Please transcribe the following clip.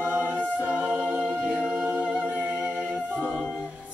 So beautiful.